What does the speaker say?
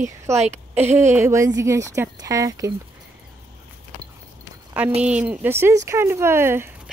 Like, when's he gonna stop talking? I mean, this is kind of a